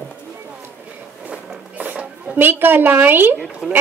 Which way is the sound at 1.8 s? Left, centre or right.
Right.